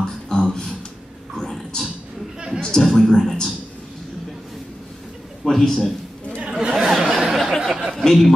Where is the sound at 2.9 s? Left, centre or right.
Centre.